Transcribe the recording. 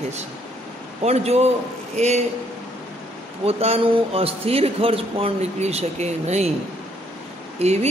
છે. પણ જો એ પોતાનું અસ્થિર ખર્ચ પણ નીકળી શકે નહીં એવી.